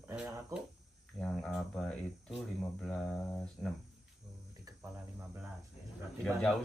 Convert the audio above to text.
Yang aku? Yang Abah itu 15 6. Oh, di kepala 15 ya. Berarti Tidak jauh.